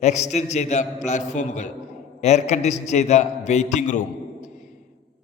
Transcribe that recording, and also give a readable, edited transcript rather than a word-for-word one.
Extend ചെയ്ത പ്ലാറ്റ്ഫോമുകൾ, air condition ചെയ്ത വെയിറ്റിംഗ് റൂം.